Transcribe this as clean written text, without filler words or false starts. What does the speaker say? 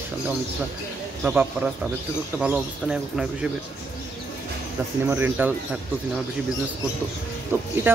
নিঃসন্দেহে অমিত শাহ বা বাপ্পারাজ তাদের থেকেও একটা ভালো অবস্থানে একক নায়ক হিসেবে। তার সিনেমার রেন্টাল থাকতো, সিনেমার বেশি বিজনেস করতো। তো এটা।